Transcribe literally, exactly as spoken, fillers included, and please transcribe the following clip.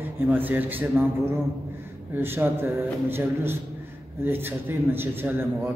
Հիմա ձեռքս եմ համբուրում, շատ մինչև լույս այդ ցրտին ննջեցյալ եմ։